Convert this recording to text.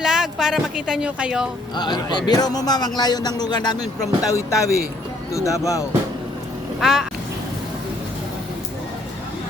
Vlog para makita nyo kayo. Biro mo ma'am, ang layo ng lugar namin from Tawi-Tawi to Davao. Ah.